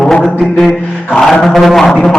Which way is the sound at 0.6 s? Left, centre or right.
Centre.